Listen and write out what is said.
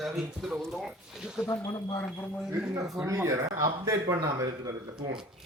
இதுக்கு தான் மனம் பாரம். அப்டேட் பண்ணாம இருக்கிறது இல்ல போன்.